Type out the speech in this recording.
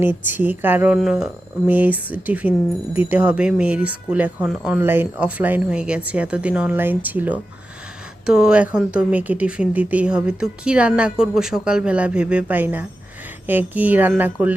নিচ্ছি, কারণ মেয়ে টিফিন দিতে হবে। মেয়ের স্কুল এখন অনলাইন অফলাইন হয়ে গেছে, এতদিন অনলাইন ছিল। তো এখন তো মেয়েকে টিফিন দিতেই হবে। তো কি রান্না করব সকালবেলা ভেবে পাই না, কি রান্না করলে।